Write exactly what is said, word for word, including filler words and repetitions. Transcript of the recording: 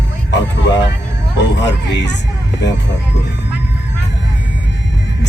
অথবা ওভারব্রিজ ব্যবহার করুন।